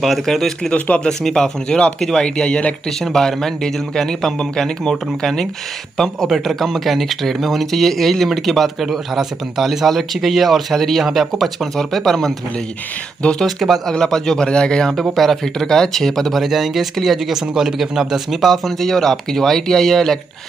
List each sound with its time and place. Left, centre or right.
0.0 s speech: centre
0.7 s speech: left
1.0 s speech: centre
13.4 s speech: centre
16.4 s speech: centre